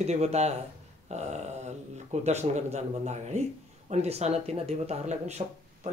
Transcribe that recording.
देवता को दर्शन गर्न जानुभन्दा अगाडि अनि त्यो सानातिना देवताहरूलाई पनि।